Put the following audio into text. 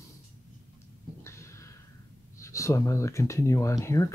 So I'm going to continue on here.